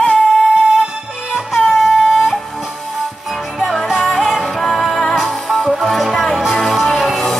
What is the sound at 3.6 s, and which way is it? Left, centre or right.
Music, centre.